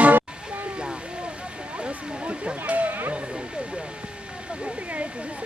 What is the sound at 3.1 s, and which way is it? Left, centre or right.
Vehicle, right.